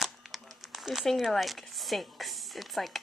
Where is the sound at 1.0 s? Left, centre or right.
Centre.